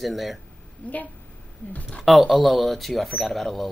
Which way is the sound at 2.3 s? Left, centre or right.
Centre.